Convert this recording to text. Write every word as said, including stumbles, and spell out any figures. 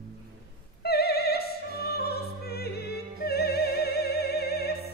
(no speech)